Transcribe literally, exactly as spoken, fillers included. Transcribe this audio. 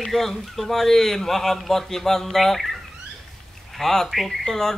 একজন তোমারই মহাব্বতী বান্দা হাত উত্তোলন।